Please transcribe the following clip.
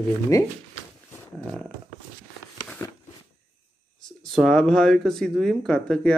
වෙන්නේ. ස්වාභාවික සිදුවීම් කථකයා.